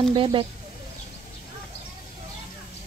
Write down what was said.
Bebek.